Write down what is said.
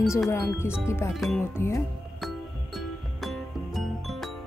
300 ग्राम की इसकी पैकिंग होती है।